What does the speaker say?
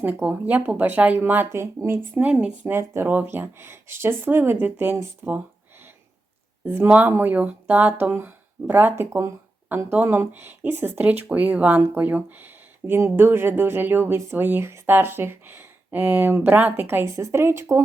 Я побажаю мати міцне-міцне здоров'я, щасливе дитинство з мамою, татом, братиком Антоном і сестричкою Іванкою. Він дуже-дуже любить своїх старших братика і сестричку.